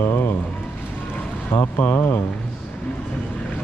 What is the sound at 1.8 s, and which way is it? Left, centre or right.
Speech, left.